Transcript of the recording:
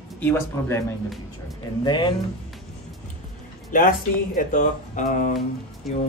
Iwas problema in the future. And then, lastly, ito, yung